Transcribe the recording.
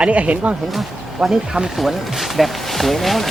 อันนี้เห็นก่อนเห็นก่อนวันนี้ทำสวนแบบสวยแล้วนะ